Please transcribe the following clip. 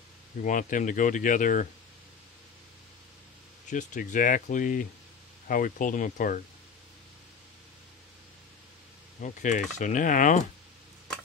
We want them to go together just exactly how we pulled them apart. Okay, so now